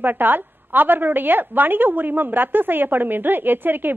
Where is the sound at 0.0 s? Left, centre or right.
Right.